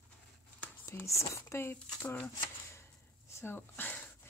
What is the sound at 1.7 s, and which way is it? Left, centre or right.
Speech, left.